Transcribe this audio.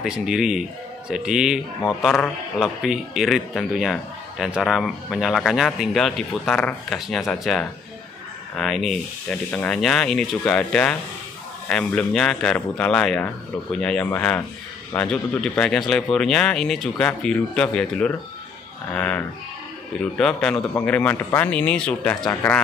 Sendiri. Jadi motor lebih irit tentunya. Dan cara menyalakannya tinggal diputar gasnya saja. Nah ini, dan di tengahnya ini juga ada emblemnya Garputala ya, logonya Yamaha. Lanjut untuk di bagian selebornya ini juga biru doff ya dulur. Nah, biru doff, dan untuk pengiriman depan ini sudah cakram.